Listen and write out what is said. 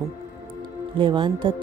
Levántate.